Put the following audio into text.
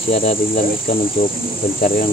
Masih ada dilanjutkan untuk pencarian.